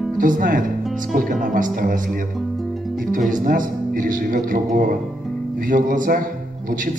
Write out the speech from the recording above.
Кто знает, сколько нам осталось лет, и кто из нас переживет другого. В ее глазах лучится.